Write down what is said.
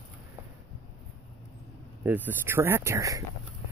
Is this tractor.